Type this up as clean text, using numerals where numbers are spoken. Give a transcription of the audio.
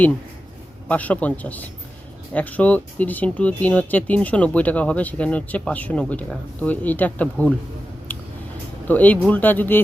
3 550, 130 into 3 হচ্ছে 390 টাকা হবে, সেখানে হচ্ছে 590 টাকা। তো এইটা একটা ভুল। তো এই ভুলটা যদি